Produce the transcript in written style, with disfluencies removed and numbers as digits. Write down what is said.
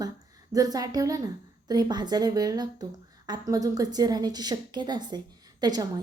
जर जाड ठेवला ना तर हे भाजायला वेळ लागतो, आतमधून कच्चे राहण्याची शक्यता असते, त्याच्यामुळे.